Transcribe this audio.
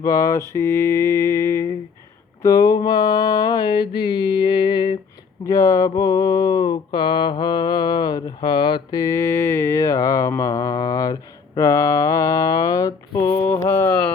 বাঁশি তোমায় দিয়ে যাব কাহার হাতে আমার রাত পোহাবে।